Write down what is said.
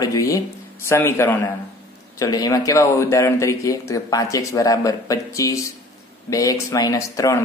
જોઈએ સમીકરણો. ચલો, એમાં કેવા હોય? ઉદાહરણ તરીકે તો કે 5x બરાબર 25, 2x minus 3.